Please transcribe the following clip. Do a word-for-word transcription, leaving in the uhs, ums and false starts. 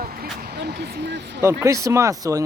ต้นคริสต์มาส ต้นคริสต์มาสสวย